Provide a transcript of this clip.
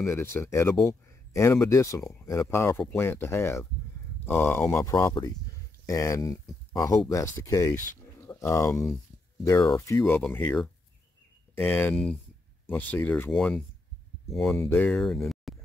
That it's an edible and a medicinal and a powerful plant to have on my property. And I hope that's the case. There are a few of them here. And let's see, there's one there, and then